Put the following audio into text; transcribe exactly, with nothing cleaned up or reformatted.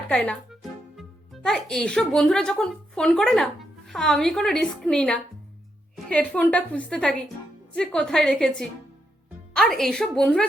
আটকায় না। তাই এইসব বন্ধুরা যখন ফোন করে না, আমি কোনো রিস্ক নিই না, হেডফোনটা খুঁজতে থাকি যে কোথায় রেখেছি। আর এইসব বন্ধুরা।